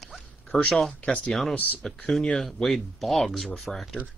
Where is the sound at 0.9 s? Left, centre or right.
Centre.